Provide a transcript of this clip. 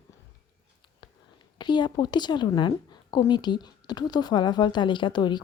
ক্রীড়া পরিচালনার কমিটি দ্রুত ফলাফল তালিকা তৈরি।